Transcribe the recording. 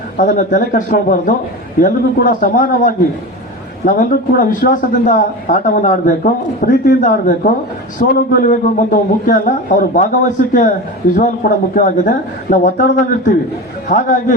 ಅದನ್ನು ತಲೆ ಕೆಡಿಸ್ಕೊಳ್ಬಾರ್ದು. ಎಲ್ರಿಗೂ ಕೂಡ ಸಮಾನವಾಗಿ ನಾವೆಲ್ಲರೂ ಕೂಡ ವಿಶ್ವಾಸದಿಂದ ಆಟವನ್ನು ಆಡಬೇಕು, ಪ್ರೀತಿಯಿಂದ ಆಡಬೇಕು. ಸೋಲು ಗೆಲುವಿಗೆ ಒಂದು ಮುಖ್ಯ ಅಲ್ಲ, ಅವರು ಭಾಗವಹಿಸಲಿಕ್ಕೆ ನಿಜವಾಗ್ಲೂ ಕೂಡ ಮುಖ್ಯವಾಗಿದೆ. ನಾವು ಒತ್ತಡದಲ್ಲಿರ್ತೀವಿ, ಹಾಗಾಗಿ.